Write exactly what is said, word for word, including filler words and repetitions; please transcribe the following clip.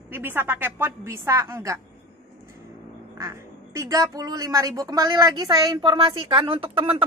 Ini bisa pakai pot, bisa enggak. Nah, tiga puluh lima ribu. Kembali lagi saya informasikan untuk teman-teman.